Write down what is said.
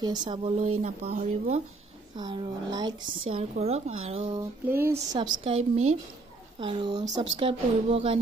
চাবলৈ নাপাহৰিব আৰু লাইক, শ্বেয়াৰ কৰক আৰু প্লিজ ছাবস্ক্ৰাইব মি। আৰু ছাবস্ক্ৰাইব কৰিবৰ কাৰণে।